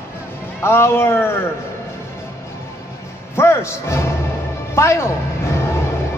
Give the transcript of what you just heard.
Our first final.